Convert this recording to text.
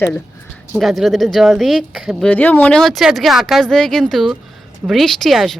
চলো গাছগুলোতে একটু জল দিক, যদিও মনে হচ্ছে আজকে আকাশ দিয়ে কিন্তু বৃষ্টি আসবে।